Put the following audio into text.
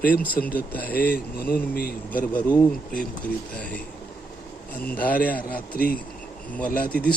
प्रेम समजत आहे, म्हणून मी भरभरून प्रेम करीत आहे. अंधाऱ्या रात्री मला ती.